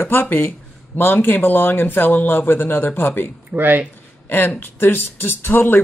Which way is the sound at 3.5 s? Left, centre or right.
Right.